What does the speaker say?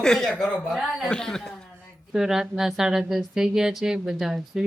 કરો બાપ. તો રાતના 10:30 થઈ ગયા છે, બધા સુઈ.